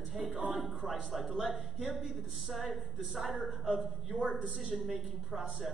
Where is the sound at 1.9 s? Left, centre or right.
Centre.